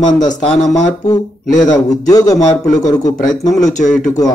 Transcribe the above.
సంబంధ స్థాన మార్పు లేదా ఉద్యోగ మార్పుల కొరకు ప్రయత్నములు చేయుటకు.